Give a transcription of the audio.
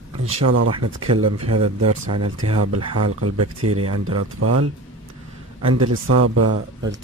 إن شاء الله راح نتكلم في هذا الدرس عن التهاب الحلق البكتيري عند الأطفال. عند الإصابة.